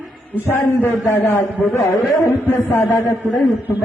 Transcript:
ಹುಷಾರಿಲ್ಲದೆ ಇದ್ದಾಗ ಆಗ್ಬೋದು, ಅವರೇ ಹೆಲ್ಪ್ಲೆಸ್ ಆದಾಗ ಕೂಡ ಇವ್ರು ತುಂಬಾ.